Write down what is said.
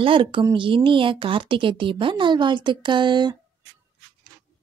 எல்லாருக்கும் இனிய கார்த்திகை தீப நல்வாழ்த்துக்கள்.